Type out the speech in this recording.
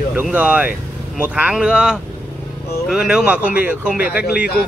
Đúng rồi, một tháng nữa. Cứ nếu mà không bị cách ly.